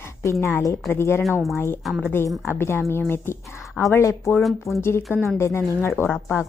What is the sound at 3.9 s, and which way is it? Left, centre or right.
Speech, left.